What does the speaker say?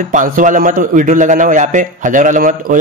500 वाला मत विड्रॉ लगाना, यहाँ पे 1000 वाला मत।